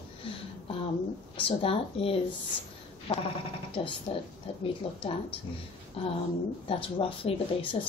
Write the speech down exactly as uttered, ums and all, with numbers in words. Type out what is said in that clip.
Mm-hmm. Um, so that is practice that, that we've looked at. Mm. Um, that's roughly the basis.